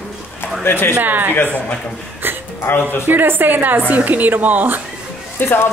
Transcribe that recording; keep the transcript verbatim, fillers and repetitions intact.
They taste gross. You guys won't like them. I'll just You're just saying that so you can eat them all. It's all.